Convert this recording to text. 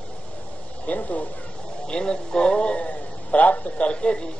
किंतु इनको प्राप्त करके भी।